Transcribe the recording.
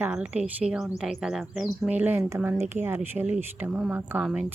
చాలా టేస్టీగా ఉంటాయి కదా ఫ్రెండ్స్. మీలో ఎంతమందికి అరిసెలు ఇష్టమో మాకు కామెంట్.